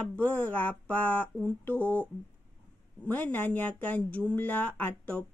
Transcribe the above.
Berapa untuk menanyakan jumlah atau.